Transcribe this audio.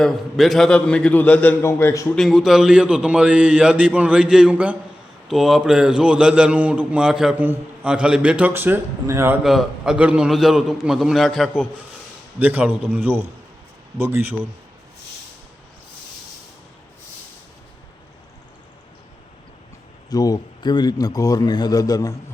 બેઠા હતા તો મેં કીધું દાદાને કહું કે એક શૂટિંગ ઉતારી લઈએ તો તમારી યાદી પણ રહી જાય હું કા. તો આપણે જો દાદાનું ટૂંકમાં આખે આખું આ ખાલી બેઠક છે અને આગળનો નજારો ટૂંકમાં તમને આખે આખો દેખાડું તમને. જુઓ બગીચો. જુઓ કેવી રીતના ઘરની હે દાદાના.